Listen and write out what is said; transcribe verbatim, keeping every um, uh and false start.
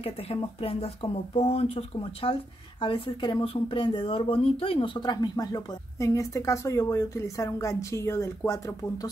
Que tejemos prendas como ponchos, como chals, a veces queremos un prendedor bonito y nosotras mismas lo podemos. En este caso yo voy a utilizar un ganchillo del cuatro punto.